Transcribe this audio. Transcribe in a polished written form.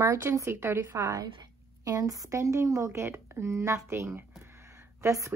Emergency 35, and spending will get nothing this week.